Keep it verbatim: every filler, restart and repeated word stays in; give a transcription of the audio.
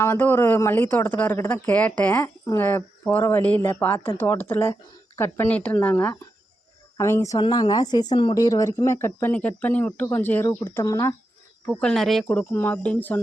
நான் வந்து ஒரு மல்லிகை தோட்டத்துக்காரர்கிட்ட தான் கேட்டேன். இங்கே போகிற வழியில் பார்த்தேன், தோட்டத்தில் கட் பண்ணிகிட்டு இருந்தாங்க. அவங்க சொன்னாங்க, சீசன் முடிகிற வரைக்குமே கட் பண்ணி கட் பண்ணி விட்டு கொஞ்சம் எருவு கொடுத்தோம்னா பூக்கள் நிறைய கொடுக்குமா அப்படின்னு சொன்னாங்க.